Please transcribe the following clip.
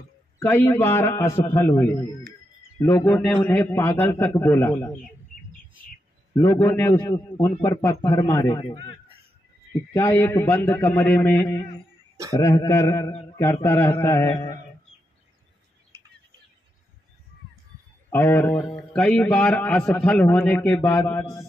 कई बार असफल हुए, लोगों ने उन्हें पागल तक बोला, लोगों ने उन पर पत्थर मारे कि क्या एक बंद कमरे में रहकर करता रहता है। और कई बार असफल होने के बाद।